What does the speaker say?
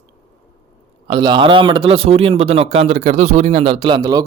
அதில் 6ஆம் இடத்துல சூரியன் புதன் உட்காந்துருக்கிறது. சூரியன் அந்த இடத்துல அந்தளவுக்கு